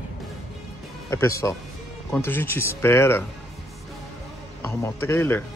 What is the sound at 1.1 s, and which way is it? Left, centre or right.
Speech, centre.